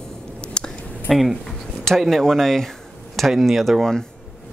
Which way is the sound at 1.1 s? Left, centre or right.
Centre.